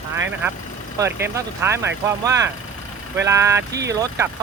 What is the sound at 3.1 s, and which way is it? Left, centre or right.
Speech, centre.